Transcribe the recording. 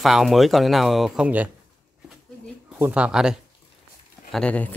Phào mới còn cái nào không nhỉ? Khuôn phào à đây. À đây đây.